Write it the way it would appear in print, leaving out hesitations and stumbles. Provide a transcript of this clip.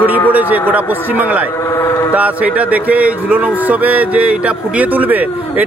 ছড়িয়ে পড়েছে গোটা পশ্চিমবাংলায়। তা সেটা দেখে এই ঝুলন উৎসবে যে এটা ফুটিয়ে তুলবে।